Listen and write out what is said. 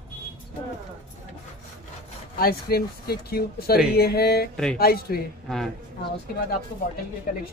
Ice creams के cube, sorry, ये है tray. Ice tray. हाँ, उसके बाद आपको बॉटल के कलेक्शन।